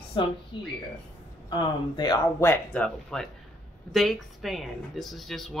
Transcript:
Some here. They are wet though, but they expand. This is just one.